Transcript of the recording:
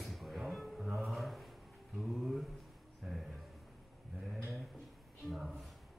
거예요. 하나, 둘, 셋, 넷, 하나.